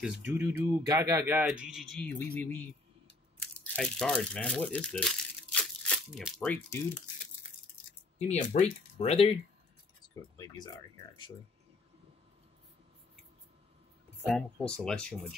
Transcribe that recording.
This doo doo doo, ga ga ga, g g g, wee wee wee type cards, man. What is this? Give me a break, dude. Give me a break, brother. Let's go and lay these out right here, actually. Performapal Celestial.